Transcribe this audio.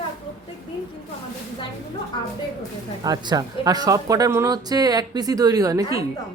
আর প্রত্যেক দিন কিন্তু আমাদের ডিজাইনগুলো আপডেট হতে থাকে। আচ্ছা, আর সব কটার মনে হচ্ছে এক পিসই তৈরি হয় নাকি? একদম।